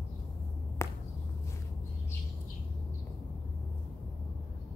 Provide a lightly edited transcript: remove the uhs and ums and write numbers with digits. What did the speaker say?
(no speech)